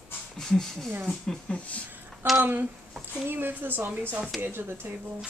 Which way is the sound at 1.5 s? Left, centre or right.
Left.